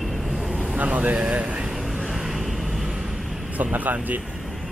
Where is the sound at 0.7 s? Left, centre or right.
Right.